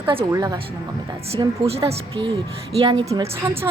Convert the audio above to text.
끝까지 올라가시는 겁니다. 지금 보시다시피 이한이 등을 천천히.